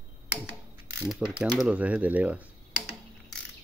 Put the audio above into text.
Estamos torqueando los ejes de levas.